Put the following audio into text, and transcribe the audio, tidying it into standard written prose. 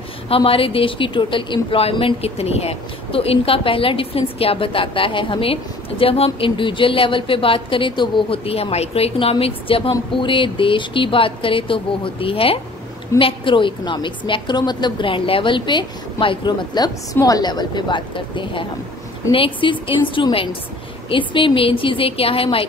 हमारे देश की टोटल एम्प्लॉयमेंट कितनी है। तो इनका पहला डिफरेंस क्या बताता है हमें, जब हम इंडिविजुअल लेवल पे बात करें तो वो होती है माइक्रो इकोनॉमिक्स, जब हम पूरे देश की बात करें तो वो होती है macro economics. Macro मतलब ग्रैंड लेवल पे, माइक्रो मतलब स्मॉल लेवल पे बात करते हैं हम। Next is instruments. इसमें मेन चीजें क्या है?